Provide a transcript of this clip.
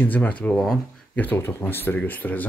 İkinci mərtəbədə olan yataq otaqlarını sizlərə göstərəcəm.